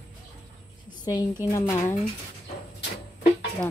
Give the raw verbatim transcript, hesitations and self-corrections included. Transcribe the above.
Sa Sankey naman.